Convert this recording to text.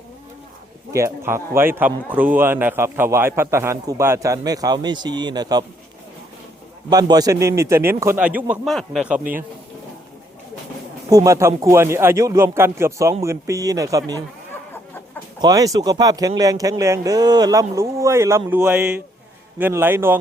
แกะผักไว้ทำครัวนะครับ ถวายภัตตาหารครูบาอาจารย์แม่ขาวแม่ชีนะครับ บ้านบ่อชนินนี่จะเน้นคนอายุมากๆนะครับนี่ ผู้มาทำครัวนี่อายุรวมกันเกือบ20,000 ปีนะครับนี่ ขอให้สุขภาพแข็งแรงแข็งแรงเด้อร่ำรวยร่ำรวย เงินไหลนอง